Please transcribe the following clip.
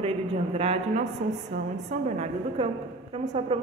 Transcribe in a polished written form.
Freire de Andrade, na Assunção, em São Bernardo do Campo, para mostrar para